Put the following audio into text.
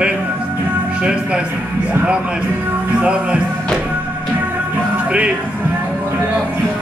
15, 16, 17, 18, 3.